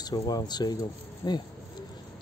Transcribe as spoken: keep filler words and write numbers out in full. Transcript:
To a wild seagull. Yeah.